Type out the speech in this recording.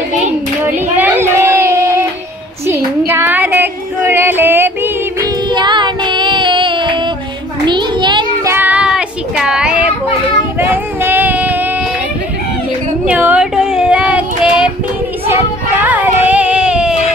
പിന്നൊളിവല്ലേ ചിങ്കാരക്കുഴലെ ബീവിയാണേ, നീ എന്റെ ആശിക്കായ പൊലിവല്ലേ, നിന്നോടുള്ള പിരിശത്താലേ.